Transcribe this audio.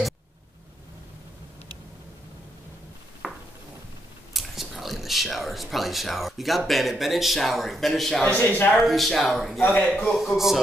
He's probably in the shower. He's probably showering. We got Bennett. Bennett's showering. Bennett's showering. Is he showering? He's showering. Yeah. Okay, cool.